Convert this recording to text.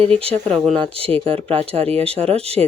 निरीक्षक रघुनाथ शेखर, प्राचार्य शरद.